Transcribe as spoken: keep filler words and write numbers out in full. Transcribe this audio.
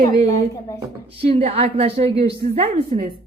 Evet. Arkadaşlar. Şimdi arkadaşlara görüşürüz der misiniz?